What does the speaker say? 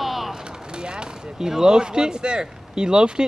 He loafed it. He loafed it.